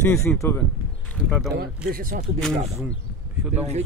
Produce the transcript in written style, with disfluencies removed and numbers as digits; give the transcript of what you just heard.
Sim, tô vendo. Tentar dar um Deixa só uma zoom. Deixa eu dar um